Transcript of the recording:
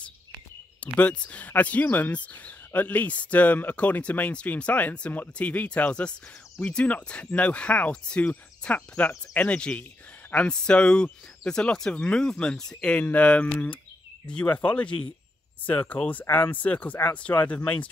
But as humans, at least according to mainstream science and what the TV tells us, we do not know how to tap that energy. And so there's a lot of movement in the ufology circles and circles outside of mainstream.